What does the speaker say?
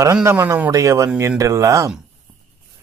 பரந்த மனமுடையவன் என்றெல்லாம்.